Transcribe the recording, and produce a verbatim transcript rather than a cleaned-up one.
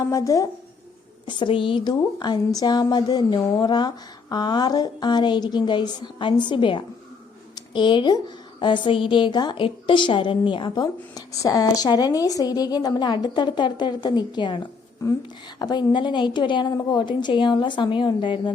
നാലാമത് ശ്രീതു, അഞ്ചാമത് നോറ, ആറ് ആരായിരിക്കും ഗൈസ്? അൻസിബയ, ഏഴ് ശ്രീരേഖ, എട്ട് ശരണ്യ. അപ്പം ശരണ്യയും ശ്രീരേഖയും തമ്മിൽ അടുത്തടുത്തടുത്തടുത്ത് നിൽക്കുകയാണ്. അപ്പോൾ ഇന്നലെ നൈറ്റ് വരെയാണ് നമുക്ക് വോട്ടിംഗ് ചെയ്യാനുള്ള സമയം ഉണ്ടായിരുന്നത്.